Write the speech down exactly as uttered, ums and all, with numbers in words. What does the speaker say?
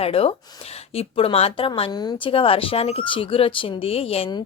ఇప్పుడు మాత్రం మంచిగా వర్షానికి చిగురు వచ్చింది. ఎంత.